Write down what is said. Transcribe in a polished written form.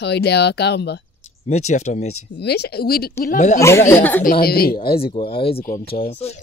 Kawaida ya Wakamba. Mechi after mechi. We love these things, by the way. Na agree, hawezi kuwa mchoyo.